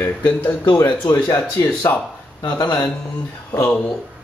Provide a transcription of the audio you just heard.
跟各位来做一下介绍。那当然，我。